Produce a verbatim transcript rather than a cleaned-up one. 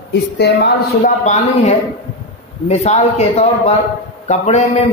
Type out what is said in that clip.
इस्तेमाल शुदा पानी है, मिसाल के तौर पर कपड़े में।